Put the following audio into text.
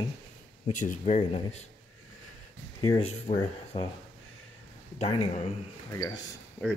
Which is very nice. Here's where the dining room, I guess, or